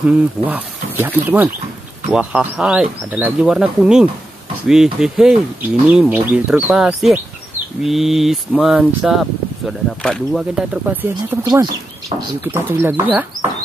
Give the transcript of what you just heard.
Wow, lihat teman-teman. Wah, hai, ada lagi warna kuning. Wih, hehe, ini mobil truk pasir. Wih, mantap. Sudah dapat dua kita truk pasirnya teman-teman. Ayo kita cari lagi ya.